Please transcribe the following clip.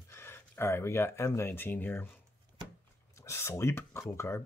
All right, we got M19 here. Sleep, cool card.